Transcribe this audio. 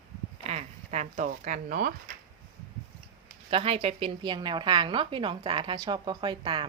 ตามต่อกันเนาะ ก็ให้ไปเป็นเพียงแนวทางเนาะพี่น้องจ๋าถ้าชอบก็ค่อยตาม